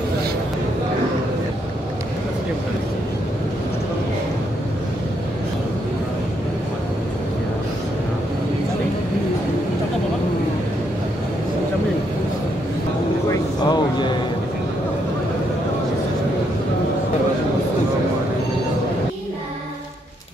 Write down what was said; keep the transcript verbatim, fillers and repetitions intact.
Oh yeah.